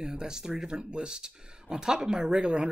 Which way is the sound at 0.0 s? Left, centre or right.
Centre.